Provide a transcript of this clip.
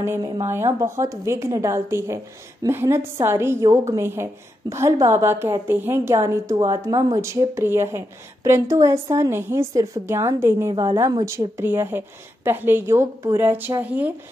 में माया बहुत विघ्न डालती है। मेहनत सारी योग में है। भल बाबा कहते हैं ज्ञानी तू आत्मा मुझे प्रिय है, परंतु ऐसा नहीं सिर्फ ज्ञान देने वाला मुझे प्रिय है। पहले योग पूरा चाहिए।